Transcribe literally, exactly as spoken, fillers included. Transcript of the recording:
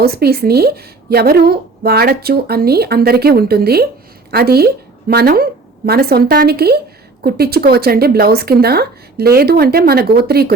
Blouse పీస్ని ఎవరు వాడచ్చు అని అందరికీ ఉంటుంది. అది మనం మన సొంతానికి కుట్టించుకోవచ్చండి బ్లౌజ్ కింద. లేదు అంటే మన గోత్రీకులు.